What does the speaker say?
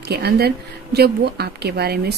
के अंदर जब वो आपके बारे में।